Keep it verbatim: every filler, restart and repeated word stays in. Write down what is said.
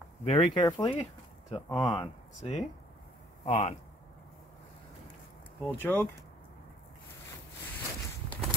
Very carefully to on. See? On. Pull choke.